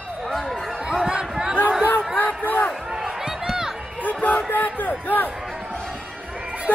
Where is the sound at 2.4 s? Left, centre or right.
Left.